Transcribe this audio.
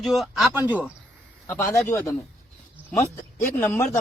જુઓ, આ પણ જુઓ, આ પાંદા જુઓ તમે, મસ્ત એક નંબર.